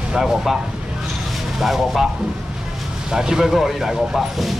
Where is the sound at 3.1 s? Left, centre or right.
Centre.